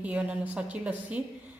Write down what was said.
ही अननसाची लस्सी.